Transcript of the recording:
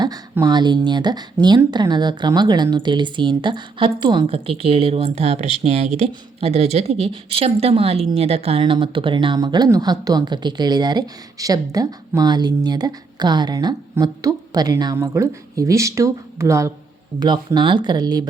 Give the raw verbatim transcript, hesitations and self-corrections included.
ಮಾಲಿನ್ಯದ ನಿಯಂತ್ರಣದ ಕ್ರಮಗಳನ್ನು ತಿಳಿಸಿ ಅಂತ ಹತ್ತು ಅಂಕಕ್ಕೆ ಕೇಳಿರುವಂತಹ ಪ್ರಶ್ನೆಯಾಗಿದೆ. ಅದರ ಜೊತೆಗೆ ಶಬ್ದ ಮಾಲಿನ್ಯದ ಕಾರಣ ಮತ್ತು ಪರಿಣಾಮಗಳನ್ನು ಹತ್ತು ಅಂಕಕ್ಕೆ ಕೇಳಿದ್ದಾರೆ. ಶಬ್ದ ಮಾಲಿನ್ಯದ ಕಾರಣ ಮತ್ತು ಪರಿಣಾಮಗಳು ಇವಿಷ್ಟು ಬ್ಲಾಕ್ ಬ್ಲಾಕ್ ನಾಲ್ಕರಲ್ಲಿ.